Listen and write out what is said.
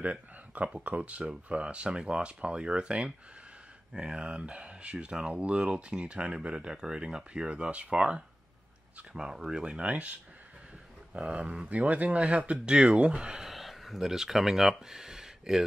It a couple coats of semigloss polyurethane, and she's done a little teeny tiny bit of decorating up here thus far. It's come out really nice. The only thing I have to do that is coming up is